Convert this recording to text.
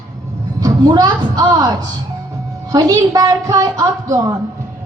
Murat Ağaç, Halil Berkay Akdoğan.